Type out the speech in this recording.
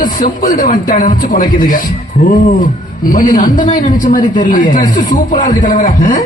செம்புகிட்ட வந்துட்டான் நினைச்சு குலைக்குதுங்க. ஓ, பட் இது அந்த நாய் நினைச்ச மாதிரி தெரியலையே. ட்ரெஸ் சூப்பரா இருக்கு தலைவரா.